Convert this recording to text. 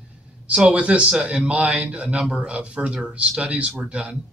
So with this in mind, a number of further studies were done.